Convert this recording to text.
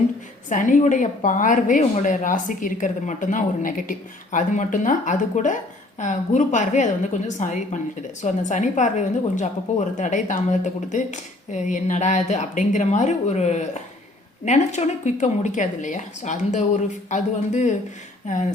சனியுடைய பார்வை உங்களுடைய ராசிக்கு இருக்கிறது மட்டும்தான் ஒரு நெகட்டிவ். அது மட்டும்தான். அது கூட குரு பார்வை அதை வந்து கொஞ்சம் சரி பண்ணிடுது. ஸோ அந்த சனி பார்வை வந்து கொஞ்சம் அப்பப்போ ஒரு தடை தாமதத்தை கொடுத்து என்னடா இது அப்படிங்கிற மாதிரி ஒரு நினச்சோன்னே குயிக்காக முடிக்காது இல்லையா? ஸோ அந்த ஒரு அது வந்து.